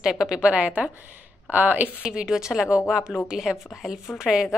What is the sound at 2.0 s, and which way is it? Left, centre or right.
A woman's voice, centre.